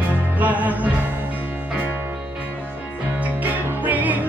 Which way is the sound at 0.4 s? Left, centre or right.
Right.